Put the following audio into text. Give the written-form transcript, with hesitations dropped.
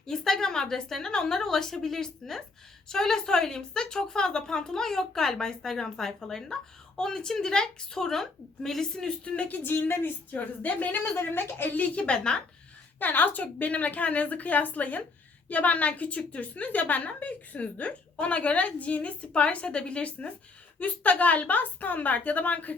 Instagram adreslerinden onlara ulaşabilirsiniz. Şöyle söyleyeyim size, çok fazla pantolon yok galiba Instagram sayfalarında. Onun için direkt sorun, Melis'in üstündeki jean'den istiyoruz diye. Benim üzerimdeki 52 beden. Yani az çok benimle kendinizi kıyaslayın. Ya benden küçüktürsünüz ya benden büyüksünüzdür. Ona göre jean'i sipariş edebilirsiniz. Üstte galiba standart ya da ben